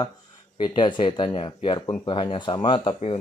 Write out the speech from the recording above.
beda jahitannya. Biarpun bahannya sama, tapi